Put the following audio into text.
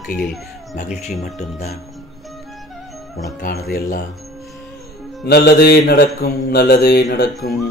வாழ்க்கையில் மகிழ்ச்சி மட்டும்தான். உனக்கானது எல்லாம் நல்லதே நடக்கும், நல்லதே நடக்கும்.